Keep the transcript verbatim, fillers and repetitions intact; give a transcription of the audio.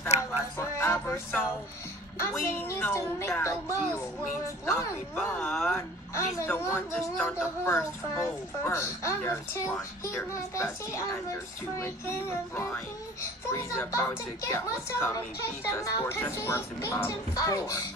That lasts forever, so we know that zero means nothing, but he's the one to start the first whole verse. There's one, there is Bessie, and there's two, and even Brian. Three's about to get what's coming because four just works him up. Four.